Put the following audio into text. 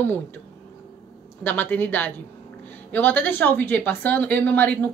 Muito da maternidade. Eu vou até deixar o vídeo aí passando. Eu e meu marido não.